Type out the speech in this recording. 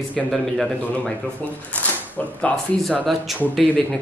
इसके अंदर मिल जाते हैं दोनों माइक्रोफोन और काफ़ी ज़्यादा छोटे ये देखने।